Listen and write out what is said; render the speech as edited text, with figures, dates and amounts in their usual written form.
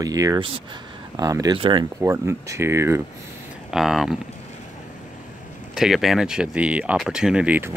Years. It is very important to take advantage of the opportunity to